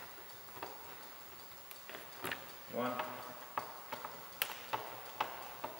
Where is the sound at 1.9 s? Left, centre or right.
Centre.